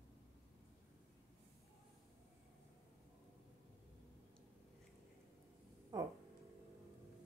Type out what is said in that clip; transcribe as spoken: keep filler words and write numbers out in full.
Ó.